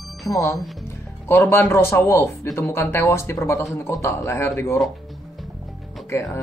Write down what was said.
Come on. Korban Rosa Wolf ditemukan tewas di perbatasan kota, leher digorok. Oke.